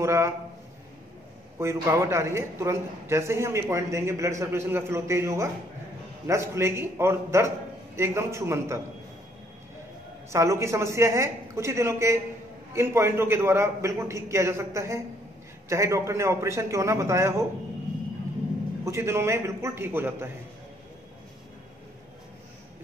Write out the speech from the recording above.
हो रहा, कोई रुकावट आ रही है, तुरंत जैसे ही हम ये पॉइंट देंगे ब्लड सर्कुलेशन का फ्लो तेज होगा, नस खुलेगी और दर्द एकदम छूमंतर। सालों की समस्या है, कुछ ही दिनों के इन पॉइंटों के द्वारा बिल्कुल ठीक किया जा सकता है। चाहे डॉक्टर ने ऑपरेशन क्यों ना बताया हो, कुछ ही दिनों में बिल्कुल ठीक हो जाता है।